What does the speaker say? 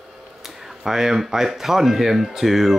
I've taught him to